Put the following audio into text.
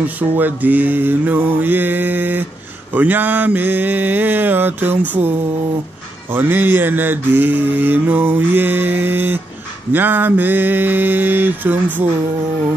Nso adi no ye. Onyame ɔtomfo, ɔne yɛn adi no ye. Nyame tumfo.